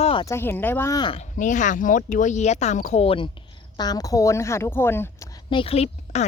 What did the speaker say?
ก็จะเห็นได้ว่านี่ค่ะ มดยั้วเยี้ยตามโคนตามโคนค่ะทุกคนในคลิปอาจ